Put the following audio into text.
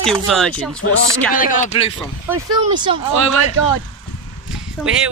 Still virgins. What scat? Where they got blue from? Oh, film me something. Oh my god. We're here.